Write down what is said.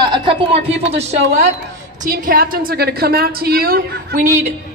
A couple more people to show up. Team captains are going to come out to you. We need